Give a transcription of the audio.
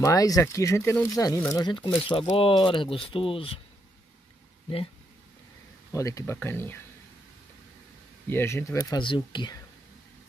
Mas aqui a gente não desanima, não? A gente começou agora, gostoso, né? Olha que bacaninha. E a gente vai fazer o quê?